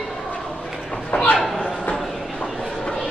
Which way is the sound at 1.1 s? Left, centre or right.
Left.